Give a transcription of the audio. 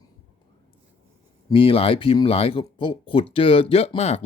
มีหลายพิมพ์หลายเพราะขุดเจอเยอะมาก